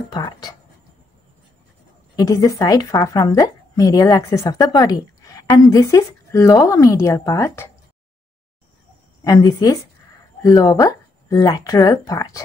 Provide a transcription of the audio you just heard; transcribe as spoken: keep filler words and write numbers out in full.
Part. It is the side far from the medial axis of the body. And this is lower medial part and this is lower lateral part.